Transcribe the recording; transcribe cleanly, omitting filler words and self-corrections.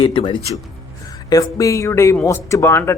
മരിച്ചു. FBIയുടെ most wanted.